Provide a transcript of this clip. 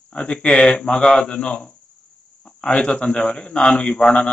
ಅದಕ್ಕೆ ಮಗ ಅದನ್ನು, ಆಯಿತು ತಂದೆಯವರೇ, ನಾನು ಈ ಬಾಣನ